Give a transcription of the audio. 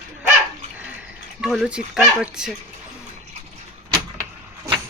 ঢোলু চিৎকার করছে।